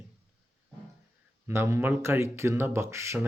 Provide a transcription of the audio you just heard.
നമ്മൾ കഴിക്കുന്ന ഭക്ഷണ.